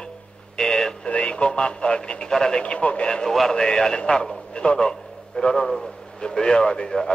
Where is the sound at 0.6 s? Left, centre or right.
Centre.